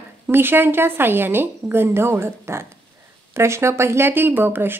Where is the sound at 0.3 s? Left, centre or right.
Right.